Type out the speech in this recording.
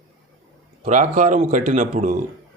ప్రాకారం కట్టినప్పుడు.